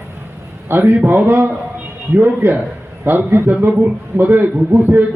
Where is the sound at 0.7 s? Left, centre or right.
Right.